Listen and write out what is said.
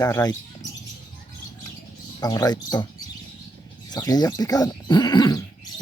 Right. Pang right to. Sa Kia Picanto.